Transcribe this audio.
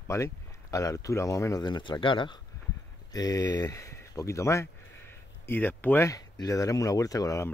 ¿Vale? A la altura más o menos de nuestra cara, poquito más, y después le daremos una vuelta con alambre.